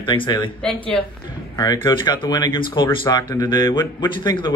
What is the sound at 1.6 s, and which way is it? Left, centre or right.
Speech, centre.